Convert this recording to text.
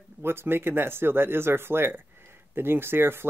What's making that seal? That is our flare. Then you can see our flare.